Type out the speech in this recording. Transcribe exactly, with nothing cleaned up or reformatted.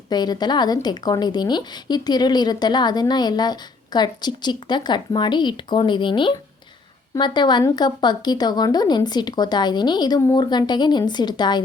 ಇರುತ್ತಲ್ಲ, ಅದನ್ನು ತೆಕ್ಕೊಂಡಿದ್ದೀನಿ. ಈ ತಿರುಳು ಇರುತ್ತಲ್ಲ, ಅದನ್ನು ಎಲ್ಲ ಕಟ್ ಚಿಕ್ಕ ಚಿಕ್ಕದಾಗಿ ಕಟ್ ಮಾಡಿ ಇಟ್ಕೊಂಡಿದ್ದೀನಿ. ಮತ್ತು ಒಂದು ಕಪ್ ಅಕ್ಕಿ ತೊಗೊಂಡು ನೆನೆಸಿಟ್ಕೋತಾ ಇದ್ದೀನಿ. ಇದು ಮೂರು ಗಂಟೆಗೆ ನೆನೆಸಿಡ್ತಾ ಇದ್ದೀನಿ.